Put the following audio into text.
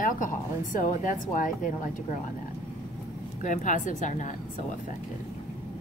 Alcohol, and so that's why they don't like to grow on that. Gram positives are not so affected.